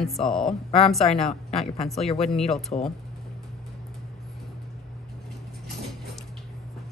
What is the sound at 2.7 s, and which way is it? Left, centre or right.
Speech, centre.